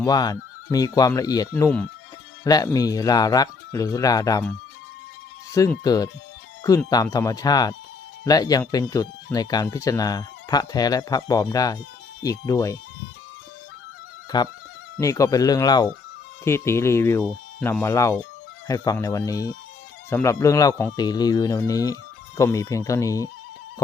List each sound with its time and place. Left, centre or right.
0.0 s speech: centre
5.5 s speech: centre
14.3 s speech: centre